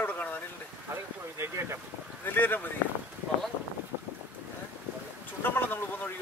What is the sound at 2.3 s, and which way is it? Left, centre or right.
Speech, left.